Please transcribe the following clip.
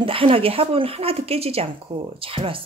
단단하게 화분 하나도 깨지지 않고 잘 왔어요.